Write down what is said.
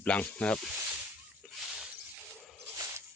ลังนะครับ